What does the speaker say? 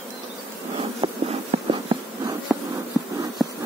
(no speech)